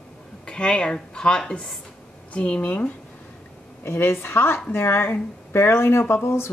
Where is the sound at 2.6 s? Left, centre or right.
Left.